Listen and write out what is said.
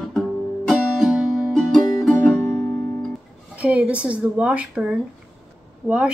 Okay, this is the Washburn.